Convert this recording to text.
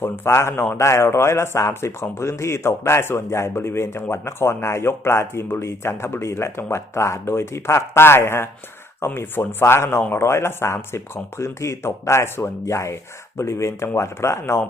ฝนฟ้าคะนองได้ร้อยละ 30 ของพื้นที่ตกได้ส่วนใหญ่บริเวณจังหวัดนครนายกปราจีนบุรีจันทบุรีและจังหวัดตราดโดยที่ภาคใต้ฮะ ก็มีฝนฟ้าคะนองร้อยละ 30 ของพื้นที่ตกได้ส่วนใหญ่ บริเวณจังหวัดพระนอง